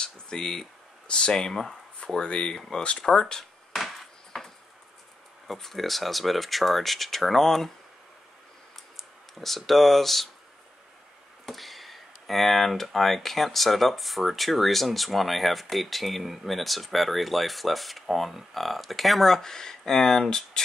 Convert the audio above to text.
The same for the most part. Hopefully this has a bit of charge to turn on. Yes, it does. And I can't set it up for two reasons. One, I have 18 minutes of battery life left on the camera, and